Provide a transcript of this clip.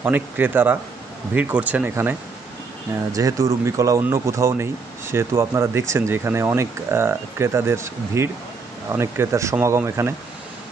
অনেক ক্রেতারা ভিড় করছেন এখানে। যেহেতু রুম্বিকলা অন্য কোথাও নেই, সেহেতু আপনারা দেখছেন যে এখানে অনেক ক্রেতাদের ভিড়, অনেক ক্রেতার সমাগম এখানে।